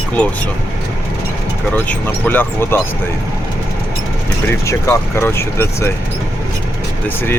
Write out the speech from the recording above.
Все. Короче, на полях вода стоїть. І в рівчаках, короче, де цей. Десь.